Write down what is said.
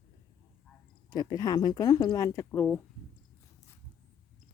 เดี๋ยวไปถามเพิ่นก่อนนะ เพิ่นหว่านจักโล